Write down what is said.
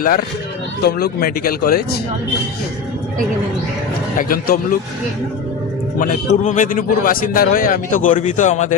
জেলার Tamluk medical college. একজন তমলুক মানে পূর্ব মেদিনীপুর বাসিন্দার হয়ে আমি তো গর্বিত আমাদের।